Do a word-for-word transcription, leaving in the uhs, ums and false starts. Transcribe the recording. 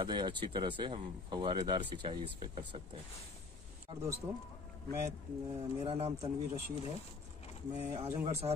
अच्छी तरह से हम फव्वारेदार सिंचाई इस पे कर सकते हैं। दोस्तों, मैं मेरा नाम तनवीर रशीद है। मैं आजमगढ़ शहर।